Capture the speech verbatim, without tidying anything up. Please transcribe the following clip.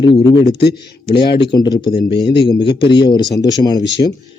உருவெடுத்து விளையாடி கொண்டிருப்பது என்பது இது மிகப்பெரிய ஒரு சந்தோஷமான விஷயம்.